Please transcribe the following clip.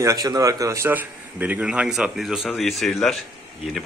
İyi akşamlar arkadaşlar. Beni günün hangi saatinde izliyorsanız iyi seyirler. Yeni